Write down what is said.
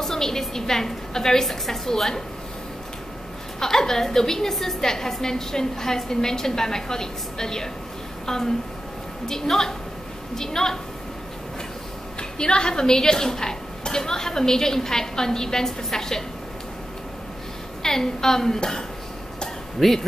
Also made this event a very successful one. However, the weaknesses that has been mentioned by my colleagues earlier did not have a major impact. Did not have a major impact on the event's procession. And Read.